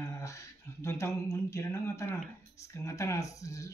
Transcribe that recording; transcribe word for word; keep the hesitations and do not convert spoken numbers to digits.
Dontang mun kirana ngatana ngatana.